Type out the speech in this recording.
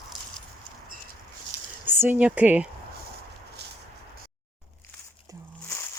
Синяки. Так.